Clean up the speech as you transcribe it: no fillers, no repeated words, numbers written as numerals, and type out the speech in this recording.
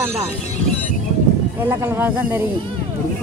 வெள்ளை கலராக தான் தெரியும்.